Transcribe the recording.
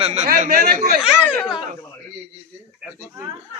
এই মেয়েরা কই?